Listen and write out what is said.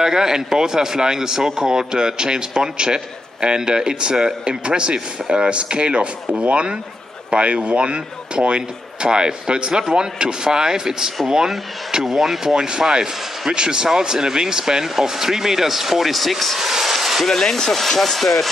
And both are flying the so-called James Bond jet. And it's an impressive scale of 1 by 1.5. So it's not 1 to 5, it's 1 to 1.5, which results in a wingspan of 3 meters 46 with a length of just